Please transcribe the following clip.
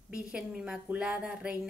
Virgen Inmaculada, Reina.